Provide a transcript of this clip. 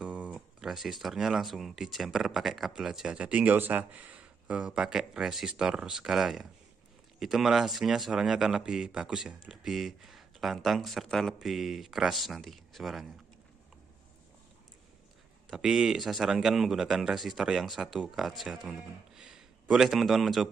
Untuk resistornya langsung di jumper pakai kabel aja, jadi nggak usah pakai resistor segala ya. Itu malah hasilnya suaranya akan lebih bagus ya, lebih lantang serta lebih keras nanti suaranya. Tapi saya sarankan menggunakan resistor yang 1K aja teman-teman. Boleh teman-teman mencoba.